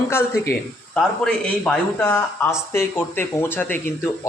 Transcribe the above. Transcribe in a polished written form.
গরমকাল থেকে তারপরে এই বায়ুটা আসতে করতে পৌঁছাতে কিন্তু।